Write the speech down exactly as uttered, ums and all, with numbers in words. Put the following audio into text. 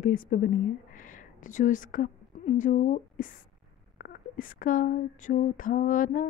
Base पे बनी है। तो जो इसका जो इस इसका जो था ना।